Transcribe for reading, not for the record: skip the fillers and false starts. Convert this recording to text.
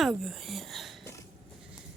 Yapıyorsun ya?